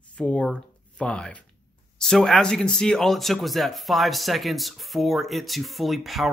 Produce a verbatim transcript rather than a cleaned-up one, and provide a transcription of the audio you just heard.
four, five. So as you can see, all it took was that five seconds for it to fully power.